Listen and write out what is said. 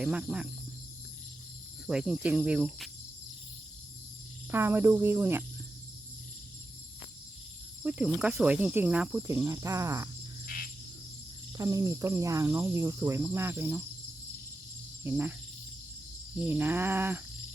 มากๆ สวยจริง ๆ วิว พามาดูวิวเนี่ย พูดถึงมันก็สวยจริง ๆ นะ พูดถึงนะถ้าไม่มีต้นยางเนาะวิวสวยมากๆเลยเนาะ เห็นไหมนี่นะ